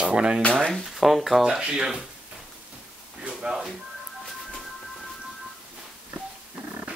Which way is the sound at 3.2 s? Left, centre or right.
Centre.